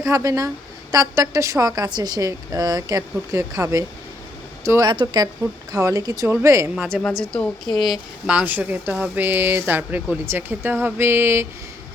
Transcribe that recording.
খাবে না, তার তো একটা শখ আছে, সে ক্যাট ফুড খাবে। তো এত ক্যাট ফুড খাওয়ালে কি চলবে? মাঝে মাঝে তো ওকে মাংস খেতে হবে, তারপরে কলিজা খেতে হবে।